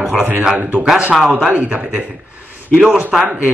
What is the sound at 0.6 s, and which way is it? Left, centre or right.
Speech, right.